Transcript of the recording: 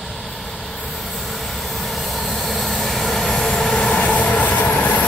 (no speech)